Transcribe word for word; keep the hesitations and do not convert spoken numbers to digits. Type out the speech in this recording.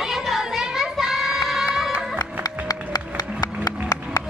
りがとうございました。